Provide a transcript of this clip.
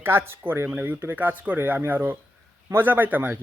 কাজ করে, মানে ইউটিউবে কাজ করে আমি আরও মজা পাইতাম আর কি।